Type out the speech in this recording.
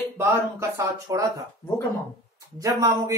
एक बार उनका साथ छोड़ा था। वो कब मामू? जब मामू के।